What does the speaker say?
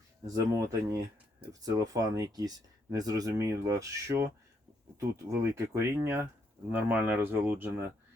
Замотані в целофан якісь, незрозуміло що. Тут велике коріння, нормально розгалуджене.